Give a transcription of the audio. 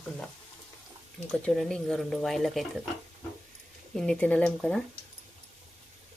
ఇంకా చూడండి, ఇంకా 2 వాయిలకు అవుతుంది. ఇన్ని తినలేము కదా.